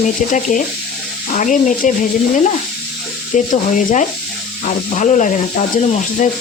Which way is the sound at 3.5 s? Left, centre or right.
Left.